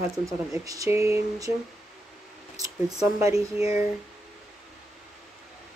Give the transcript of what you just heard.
Had some sort of exchange with somebody here.